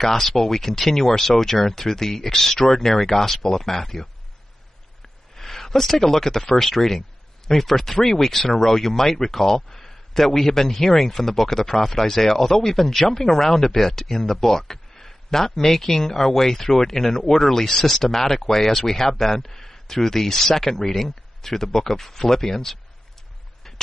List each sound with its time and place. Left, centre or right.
0.0 s speech: centre
5.3 s speech: centre